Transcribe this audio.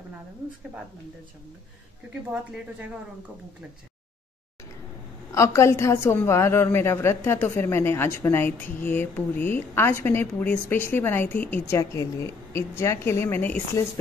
बना दूंगी, उसके बाद मंदिर जाऊंगी क्योंकि बहुत लेट हो जाएगा और उनको भूख लग जाएगी। और कल था सोमवार और मेरा व्रत था, तो फिर मैंने आज बनाई थी ये पूरी। आज मैंने पूरी स्पेशली बनाई थी इज्जा के लिए। इज्जा के लिए मैंने इसलिए।